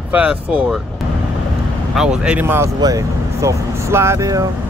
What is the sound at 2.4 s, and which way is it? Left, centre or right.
Speech, right.